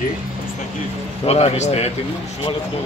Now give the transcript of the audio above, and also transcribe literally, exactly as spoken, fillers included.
Όταν είστε έτοιμοι.